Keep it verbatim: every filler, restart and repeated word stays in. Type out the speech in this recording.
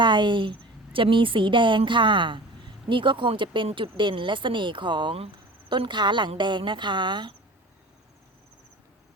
จะมีสีแดงค่ะ นี่ก็คงจะเป็นจุดเด่นและเสน่ห์ของต้นค้าหลังแดงนะคะ